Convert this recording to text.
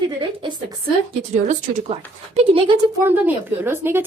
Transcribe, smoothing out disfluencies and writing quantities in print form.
Ederek S takısı getiriyoruz çocuklar. Peki negatif formda ne yapıyoruz? Negatif